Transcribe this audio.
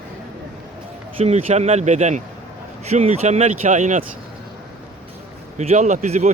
Şu mükemmel beden, şu mükemmel kainat. Yüce Allah bizi boş